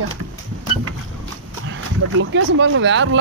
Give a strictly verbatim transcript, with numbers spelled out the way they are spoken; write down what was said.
But location பாருங்க, வேற.